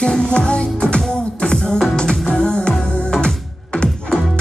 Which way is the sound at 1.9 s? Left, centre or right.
Left.